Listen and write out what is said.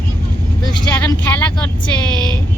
দুষ্টু এখন খেলা করছে।